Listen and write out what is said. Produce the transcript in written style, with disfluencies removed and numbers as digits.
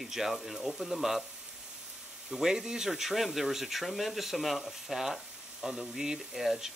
Out and open them up. The way these are trimmed, there is a tremendous amount of fat on the lead edge.